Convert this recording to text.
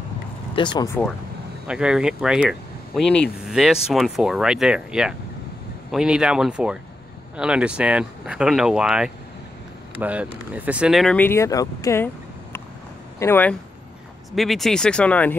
This one for? Like right here. What do you need this one for? Right there, yeah. What do you need that one for? I don't understand. I don't know why. But if it's an intermediate, okay. Anyway, it's BBT 609 here.